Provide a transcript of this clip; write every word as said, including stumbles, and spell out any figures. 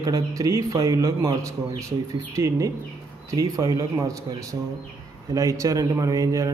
ఇక్కడ త్రీ ఫైవ్లోకి మార్చుకోవాలి. సో ఈ ఫిఫ్టీన్ని త్రీ ఫైవ్లోకి మార్చుకోవాలి. సో ఇలా ఇచ్చారంటే మనం ఏం చేయాలంటే.